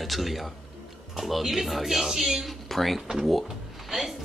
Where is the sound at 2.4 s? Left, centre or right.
Centre.